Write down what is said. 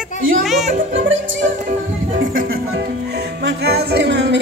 Iya, aku tetep nomor 1. Makasih, Mami.